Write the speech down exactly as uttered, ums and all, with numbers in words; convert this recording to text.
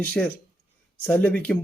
മനുഷ്യർ സല്ലപിക്കും.